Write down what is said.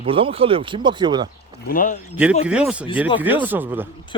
Burada mı kalıyor? Kim bakıyor buna? Buna biz Gelip gidiyor musun? Gelip gidiyor musunuz burada?